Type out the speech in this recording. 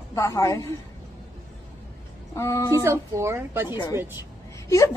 That high. He's a 4, but he's rich. He's a